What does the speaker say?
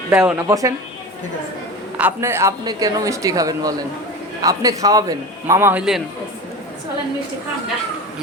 দেও না, বসেন। আপনি আপনি কেন মিষ্টি খাবেন বলেন? আপনি খাওয়াবেন, মামা হইলেন। চলেন মিষ্টি খান না।